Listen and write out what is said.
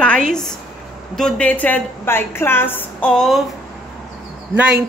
Donated by class of 19.